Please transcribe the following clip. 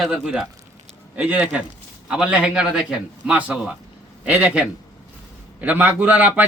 হাজার কইরা। এই যে দেখেন, আবার লেহেঙ্গাটা দেখেন, মাশাল্লাহ। এই দেখেন, এটা মাগুরার আপা।